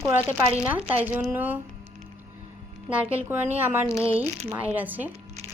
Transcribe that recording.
কোড়াতে পারি না, তাই জন্য নারকেল কোড়ানি আমার নেই, মায়ের আছে।